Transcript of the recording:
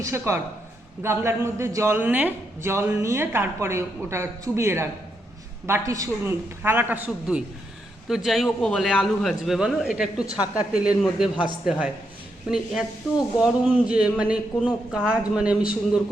ইসে কর, গামলার মধ্যে জল নে, জল নিয়ে তারপরে ওটা চুবিয়ে রাখ, বাটি থালাটা শুদ্ধই। তো যাই হোক, ও বলে আলু ভাজবে, বলো এটা একটু ছাঁকা তেলের মধ্যে ভাজতে হয়। মানে এত গরম যে মানে কোনো কাজ মানে আমি সুন্দর।